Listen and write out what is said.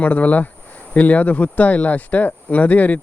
ಮಾಡಿದ್ವಲ್ಲ, ಇಲ್ಲಿ ಯಾವುದು ಹುತ್ತ ಇಲ್ಲ ಅಷ್ಟೇ, ನದಿ ಹರಿತಾ.